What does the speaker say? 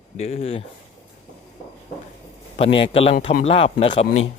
เด้อ แผนกกำลังทำลาบนะครับนี่